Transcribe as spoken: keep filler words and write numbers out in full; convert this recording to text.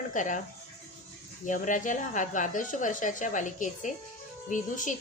करा. यमराजाला हा द्वादश वर्षाच्या बालिकेचे विदूषित.